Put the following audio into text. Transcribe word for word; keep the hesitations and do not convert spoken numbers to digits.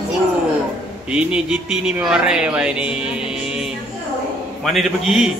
Oh, ini G T ni memang rare bai ni. Mana dia pergi?